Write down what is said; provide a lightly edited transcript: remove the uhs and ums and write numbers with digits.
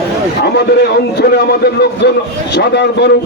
আমাদের এই অঞ্চলে আমাদের লোকজন সাধারণ।